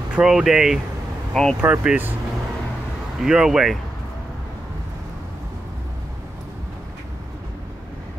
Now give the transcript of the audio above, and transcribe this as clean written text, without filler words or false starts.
Pro day on purpose, your way.